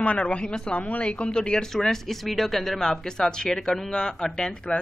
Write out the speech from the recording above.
रहीम अस्सलाम वालेकुम। तो डियर स्टूडेंट्स, इस वीडियो के अंदर मैं आपके साथ शेयर करूंगा 10th class.